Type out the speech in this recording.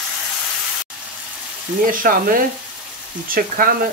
Mieszamy i czekamy,